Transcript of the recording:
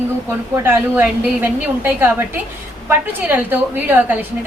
కొనుక్కోటాలు and ఇవన్నీ ఉంటాయి కాబట్టి పట్టు చీరలతో వీడియో కలెక్షన్ అయితే.